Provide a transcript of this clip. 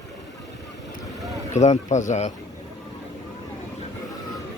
Grand Pazar.